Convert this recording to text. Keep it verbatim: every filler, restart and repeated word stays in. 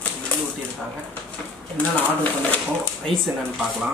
Bill ஒட்டியிருக்காங்க. என்னென்ன order பண்ணியிருக்கோம், rice என்னென்னு பார்க்கலாம்.